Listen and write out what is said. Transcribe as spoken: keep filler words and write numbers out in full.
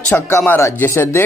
छक्का मारा, जिसे देख।